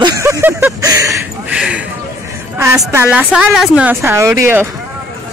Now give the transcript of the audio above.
Hasta las alas nos abrió.